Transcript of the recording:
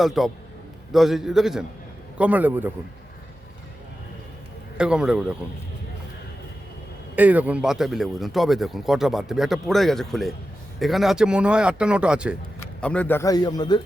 টব 10 ইঞ্চি দেখেছেন? কমলা লেবু দেখুন, এই কমলা লেবু দেখুন, এই দেখুন বাতাবি লেবু দেখুন, টবে দেখুন কটা বাতাবি, একটা পড়ে গেছে খুলে। এখানে আছে মনে হয় 8টা 9টা আছে। আপনাদের দেখাই আপনাদের।